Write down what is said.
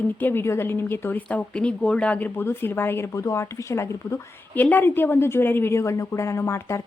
ನಿತ್ಯ ವಿಡಿಯೋದಲ್ಲಿ ನಿಮಗೆ ತೋರಿಸ್ತಾ ಹೋಗ್ತೀನಿ. ಗೋಲ್ಡ್ ಆಗಿರ್ಬೋದು, ಸಿಲ್ವರ್ ಆಗಿರ್ಬೋದು, ಆರ್ಟಿಫಿಷಿಯಲ್ ಆಗಿರ್ಬೋದು, ಎಲ್ಲ ರೀತಿಯ ಒಂದು ಜ್ಯುವೆಲರಿ ವಿಡಿಯೋಗಳನ್ನು ಕೂಡ ನಾನು ಮಾಡ್ತಾ.